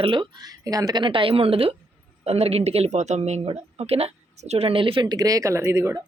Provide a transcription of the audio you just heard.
ఇక అంతకన్నా టైం ఉండదు, తొందరగా ఇంటికి వెళ్ళిపోతాం మేము కూడా. ఓకేనా? సో చూడండి, elephant grey colour ఇది కూడా.